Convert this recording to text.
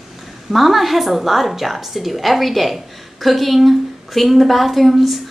Mama has a lot of jobs to do every day. Cooking, cleaning the bathrooms,